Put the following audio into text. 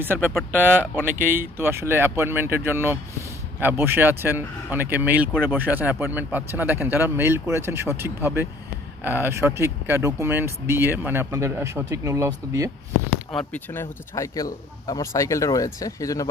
ভিসার ব্যাপারটা অনেকেই তো আসলে অ্যাপয়েন্টমেন্টের জন্য বসে আছেন, অনেকে মেইল করে বসে আছেন, অ্যাপয়েন্টমেন্ট পাচ্ছে না। দেখেন, যারা মেইল করেছেন সঠিকভাবে, সঠিক ডকুমেন্টস দিয়ে, মানে আপনাদের সঠিক নুল্লাস্ত দিয়ে, আমার পিছনে হচ্ছে সাইকেল, আমার সাইকেলটা রয়েছে, সেই জন্য।